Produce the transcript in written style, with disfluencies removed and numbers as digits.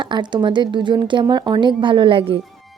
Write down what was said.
আর তোমাদের দুজনকে আমার অনেক ভালো লাগে।